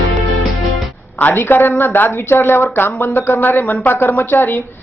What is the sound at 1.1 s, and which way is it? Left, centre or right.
Speech, left.